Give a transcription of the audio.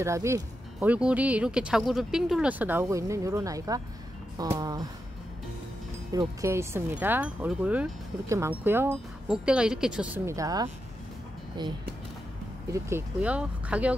드랍이 얼굴이 이렇게 자구를 삥 둘러서 나오고 있는 이런 아이가 이렇게 있습니다. 얼굴 이렇게 많고요. 목대가 이렇게 좋습니다. 예, 이렇게 있고요. 가격.